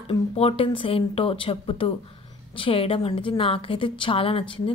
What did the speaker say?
Importance ఏంటో చెప్తూ చేయడం అనేది నాకైతే చాలా నచ్చింది.